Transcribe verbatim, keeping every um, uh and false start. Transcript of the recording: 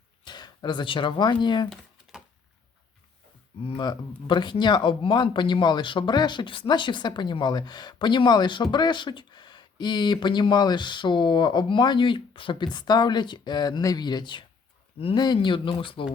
Разочарование. М, Брехня, обман, понімали, що брешуть. Вс- Наші все понімали. Понімали, що брешуть, і понімали, що обманюють, що підставлять, е, не вірять. Не ні одному слову.